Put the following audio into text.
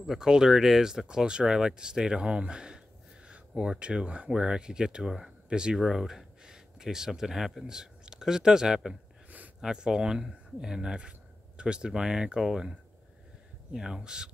The colder it is, the closer I like to stay to home or to where I could get to a busy road in case something happens. Because it does happen. I've fallen and I've twisted my ankle and, you know,